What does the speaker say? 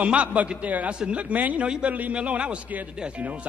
A mop bucket there. And I said, look, man, you know, you better leave me alone. I was scared to death, you know. So